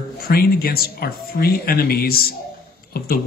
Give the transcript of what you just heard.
Praying against our three enemies of the